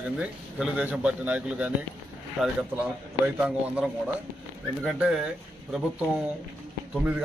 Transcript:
జరిగింది. తెలుగుదేశం పార్టీ నాయకులు కానీ కార్యకర్తల, రైతాంగం అందరం కూడా. ఎందుకంటే ప్రభుత్వం 9